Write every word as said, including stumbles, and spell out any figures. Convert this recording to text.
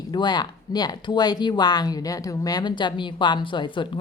ด้วยอ่ะเนี่ยถ้วยที่วางอยู่เนี่ยถึงแม้มันจะมีความสวยสดง